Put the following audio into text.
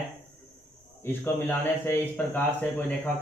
इसको मिलाने से इस प्रकार से कोई रेखा।